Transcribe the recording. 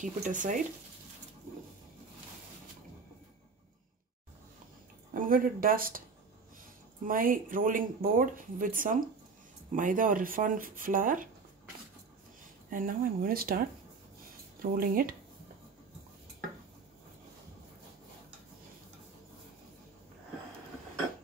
Keep it aside. I'm going to dust my rolling board with some maida or refined flour, and now I'm going to start rolling it.